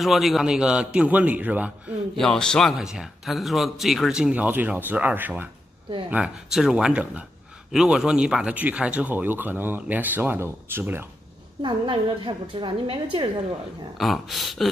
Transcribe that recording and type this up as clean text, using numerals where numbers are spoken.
说这个那个订婚礼是吧？嗯，要10万块钱。他说这根金条最少值20万。对。哎，这是完整的。如果说你把它锯开之后，有可能连10万都值不了。那有点太不值了，你买个戒指才多少钱？啊。